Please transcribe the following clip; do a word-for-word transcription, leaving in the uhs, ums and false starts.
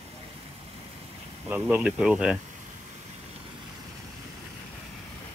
What a lovely pool here.